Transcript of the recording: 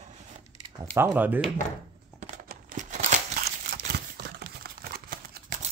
I thought I did.